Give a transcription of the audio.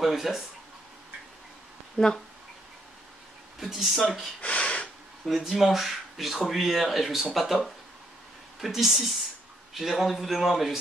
Pas mes fesses. Non. Petit 5, on est dimanche, j'ai trop bu hier et je me sens pas top. Petit 6, j'ai des rendez-vous demain mais je